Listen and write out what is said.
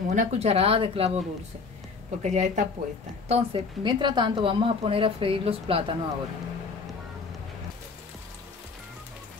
Una cucharada de clavo dulce, porque ya está puesta. Entonces, mientras tanto, vamos a poner a freír los plátanos ahora.